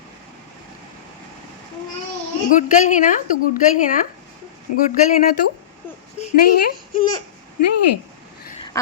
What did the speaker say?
Good girl है ना तू? Good girl है ना? गुड गर्ल है ना तू? नहीं है, नहीं है.